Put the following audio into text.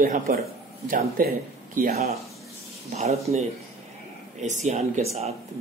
यहाँ पर जानते हैं कि यहाँ भारत ने एशियान के साथ,